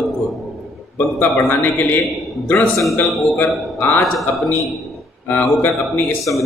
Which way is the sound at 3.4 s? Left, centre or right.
Left.